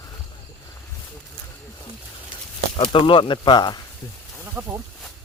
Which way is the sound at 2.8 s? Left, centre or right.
Left.